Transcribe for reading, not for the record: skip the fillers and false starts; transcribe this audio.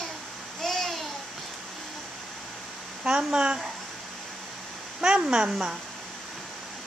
Mama. Mama.